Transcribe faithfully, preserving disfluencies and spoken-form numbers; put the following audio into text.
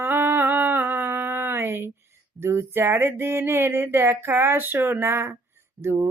দু চার দিনের দেখাশোনা দু।